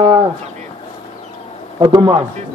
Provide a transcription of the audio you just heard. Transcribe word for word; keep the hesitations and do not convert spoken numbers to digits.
אדומה.